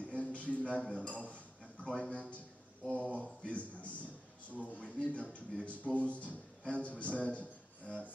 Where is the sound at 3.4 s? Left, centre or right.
Left.